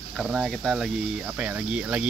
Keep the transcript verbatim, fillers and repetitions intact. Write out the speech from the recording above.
Karena kita lagi apa ya, lagi lagi.